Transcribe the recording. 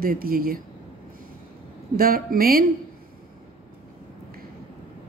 देती है ये। The main.